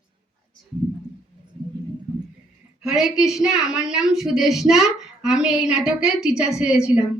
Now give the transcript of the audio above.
হরে কৃষ্ণা, আমার নাম সুদেষ্ণা, আমি এই নাটকের টিচার সেজেছিলাম।